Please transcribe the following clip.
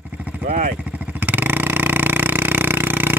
Vai.